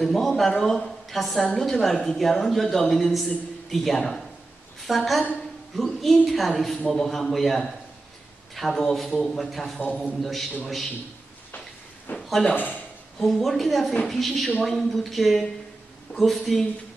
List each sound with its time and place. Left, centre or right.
0.0 s a woman's voice: centre
9.8 s a man's voice: left
10.0 s a woman's voice: centre
12.2 s a sound: centre
13.2 s a woman's voice: centre